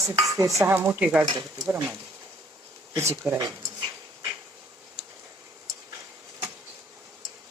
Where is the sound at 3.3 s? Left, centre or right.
Right.